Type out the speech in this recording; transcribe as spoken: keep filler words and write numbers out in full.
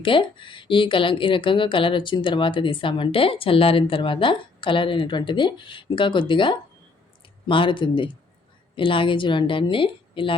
ఈ కలర్ ఈ రకంగా కలర్ వచ్చిన తర్వాత తీసామంటే చల్లారిన తర్వాత కలర్ అయినటువంటిది ఇంకా కొద్దిగా మారుతుంది. ఇలాగే చూడండి, అన్నీ ఇలా.